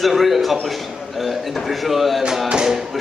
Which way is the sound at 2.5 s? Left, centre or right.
Right.